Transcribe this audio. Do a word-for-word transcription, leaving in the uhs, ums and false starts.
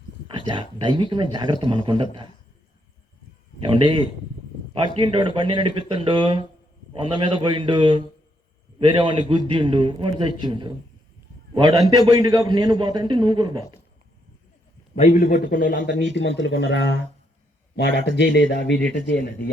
ఆ జా దైవికమైన జాగ్రత్త మనకు ఉండద్దా? ఏమండి, పక్కింటోడు బండి నడిపిస్తుండు, వంద మీద పోయిండు, వేరే వాడిని గుద్దిండు, వాడు చచ్చిండు. వాడు అంతే పోయిండు కాబట్టి నేను పోతా అంటే నువ్వు కూడా పోతావు. బైబిల్ పట్టుకున్న వాళ్ళు అంత నీతిమంతులు కొన్నారా? వాడు అట చేయలేదా, వీడు ఇట చేయలేదు.